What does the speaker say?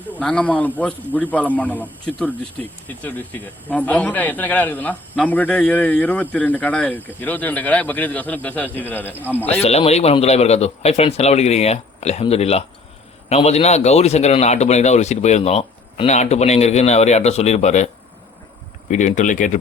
நாங்கமங்கலம் post, குடிப்பாலம் மண்டலம், Chittoor district. Chittoor district. எத்தனை கடை இருக்குதுண்ணா? நம்மகிட்ட 22 கடை இருக்கு. 22 கடை பக்ரீத்துக்கோசரம் பெருசாக வச்சிருக்காரு. ஆமாம். அஸ்ஸலாமு அலைக்கும் வரஹ்மத்துல்லாஹி வபரகாத்துஹு. ஹை ஃப்ரெண்ட்ஸ், எல்லாம் படிக்கிறீங்க? அல்ஹம்துலில்லாஹ். நம்ம பார்த்தீங்கன்னா கௌரி சங்கரன் ஆட்டு பண்ணைக்கு தான் ஒரு விசிட் போயிருந்தோம். அண்ணன் ஆட்டு பண்ணை எங்கே இருக்குன்னு அவரே அட்ரஸ் சொல்லியிருப்பார். வீடியோ இன்டர்வியூ கேட்டு.